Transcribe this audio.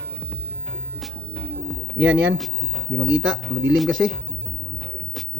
Yan, yan. Di makita. Madilim kasi.